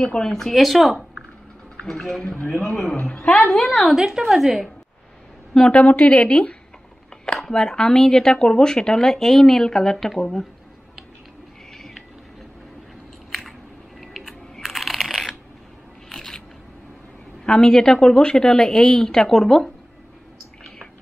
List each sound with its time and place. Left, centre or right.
0.0 s speech: centre
1.8 s speech: centre
6.0 s speech: left
7.3 s speech: centre
13.3 s a sound: centre
16.1 s scissors: centre
17.5 s speech: centre